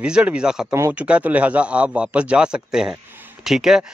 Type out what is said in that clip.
Visit visa ख़त्म हो चुका है, तो लिहाजा आप वापस जा सकते हैं, ठीक है।